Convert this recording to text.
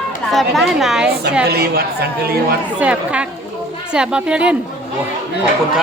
แซ่บหลายหลาย สัง แซ่บ กะรีวัดสังกะรีวัด แซ่บคักแซ่บบ่พี่ลิน ขอบคุณครับ